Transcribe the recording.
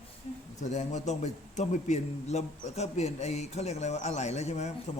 แสดงว่าต้องไปเปลี่ยนแล้วก็เปลี่ยนไอ้เขาเรียกอะไรว่าอะไหล่แล้วใช่ไหมสม